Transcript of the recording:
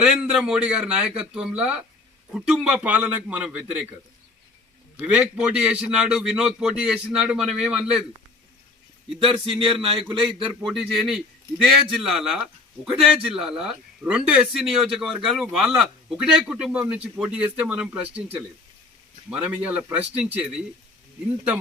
నరేంద్ర మోడీ గారి నాయకత్వంలో కుటుంబ పాలనకు మనం వ్యతిరేకత. వివేక్ పోటీ చేసినాడు, వినోద్ పోటీ చేసినాడు, మనం ఏం అనలేదు. ఇద్దరు సీనియర్ నాయకులే, ఇద్దరు పోటీ చేయని ఇదే జిల్లాల, ఒకటే జిల్లాల రెండు ఎస్సీ నియోజకవర్గాలు వాళ్ళ ఒకటే కుటుంబం నుంచి పోటీ చేస్తే మనం ప్రశ్నించలేదు. మనం ఇవాళ ప్రశ్నించేది ఇంత.